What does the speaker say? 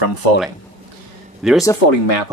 From Folling. There is a Folling map